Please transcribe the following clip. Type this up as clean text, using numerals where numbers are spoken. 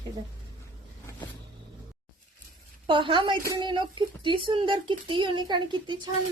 पहा मैत्रिणीनो, किती सुंदर, किती युनिक आणि किती छान.